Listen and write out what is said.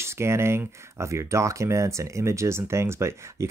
Scanning of your documents and images and things, but you